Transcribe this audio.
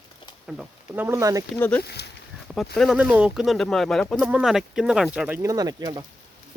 കണ്ടോ? അപ്പം നമ്മൾ നനയ്ക്കുന്നത്, അപ്പം അത്രയും നന്നായി നോക്കുന്നുണ്ട് മരം. അപ്പം നമ്മൾ നനയ്ക്കുന്ന കാണിച്ചാട്ടോ, ഇങ്ങനെ നനയ്ക്കുക കണ്ടോ.